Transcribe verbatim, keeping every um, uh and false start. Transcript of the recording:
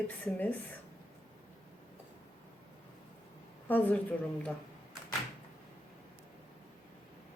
Tepsimiz hazır durumda.